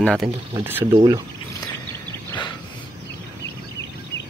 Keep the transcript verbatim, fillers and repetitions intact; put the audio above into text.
Natin doon sa dulo.